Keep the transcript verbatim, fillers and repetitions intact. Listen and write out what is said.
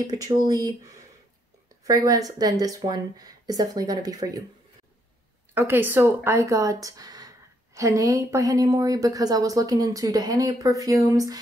Patchouli fragrance, then this one is definitely gonna be for you. Okay, so I got Henna by Hanae Mori because I was looking into the Henna perfumes.